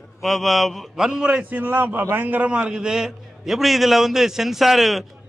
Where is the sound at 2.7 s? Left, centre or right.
Centre.